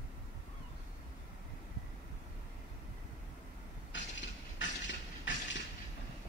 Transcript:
(no speech)